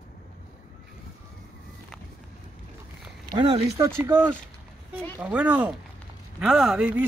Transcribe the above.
Bueno, ¿listos, chicos? Sí. Pues bueno, nada, habéis visto.